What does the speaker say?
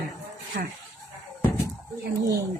ค่ะ แค่นี้เอง